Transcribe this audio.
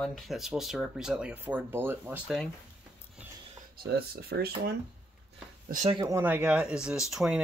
That's supposed to represent like a Ford Bullitt Mustang. So that's the first one. The second one I got is this